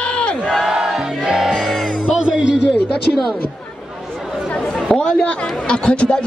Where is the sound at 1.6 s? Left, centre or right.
Centre.